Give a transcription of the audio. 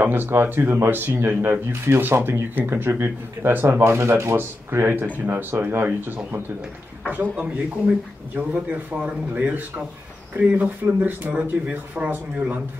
Youngest guy to the most senior, if you feel something you can contribute, that's the environment that was created. So, you just hop into that. Marcel, jy kom met heelwat ervaring, leierskap. Kry jy nog vlinders nou dat jy weer gevra is om jou land